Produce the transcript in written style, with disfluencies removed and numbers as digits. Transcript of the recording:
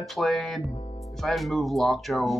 If I had moved Lockjaw